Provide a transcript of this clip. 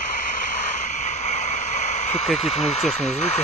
Тут какие-то мультяшные звуки.